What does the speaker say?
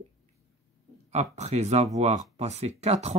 Après avoir passé 4